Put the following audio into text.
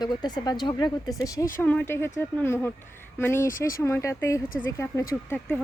করতেছে বা ঝগড়া করতেছে, সেই সময়টাই হচ্ছে আপনার মুহূর্ত, মানে সেই সময়টাতেই হচ্ছে যে কি আপনি চুপ থাকতে হবে।